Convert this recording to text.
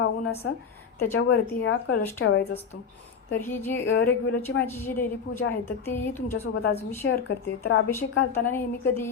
वाहून असं त्याच्यावरती ह्या कलश ठेवायचा असतो. तर ही जी रेग्युलरची माझी जी डेली पूजा आहे, तर तीही तुमच्यासोबत आज मी शेअर करते. तर अभिषेक घालताना नेहमी कधीही.